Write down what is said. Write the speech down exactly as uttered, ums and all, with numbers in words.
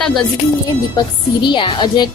Gajbhiye, Deepak Syria, Ajay.